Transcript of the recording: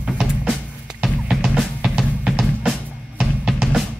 (no speech)